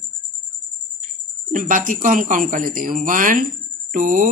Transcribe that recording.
बाकी को हम काउंट कर लेते हैं। 1 2।